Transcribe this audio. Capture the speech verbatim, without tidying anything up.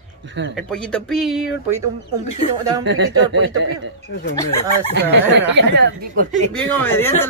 El pollito pío, el pollito, un, un piquito, da un piquito al pollito pío. Eso, mira. Bien obediente.